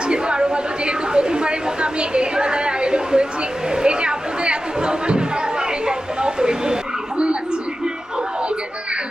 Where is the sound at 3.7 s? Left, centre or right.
Right.